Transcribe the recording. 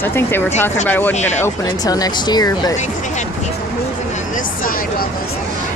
I think they were talking about it wasn't going to open until next year, but they could have had people moving on this side while those.